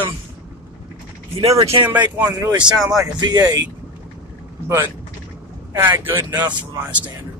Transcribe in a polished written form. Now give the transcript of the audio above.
You never can make one really sound like a V8, but not good enough for my standards.